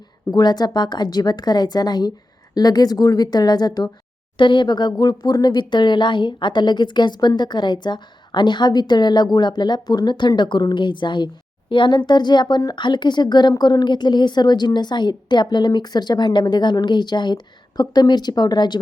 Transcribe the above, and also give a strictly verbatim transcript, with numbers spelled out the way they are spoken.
गुळाचा पाक अजिबात करायचा नाही, लगेच गूळ वितळला जातो. तर हे बघा, गूळ पूर्ण वितळलेला आहे. आता लगेच गॅस बंद करायचा आणि हा वितळलेला गूळ आपल्याला पूर्ण थंड करून घ्यायचा आहे. यानंतर जे आपण हलकेसे गरम करून घेतलेले हे सर्व जिन्नस आहेत ते आपल्याला मिक्सरच्या भांड्यामध्ये घालून घ्यायचे आहेत. फक्त मिरची पावडर अजिबात.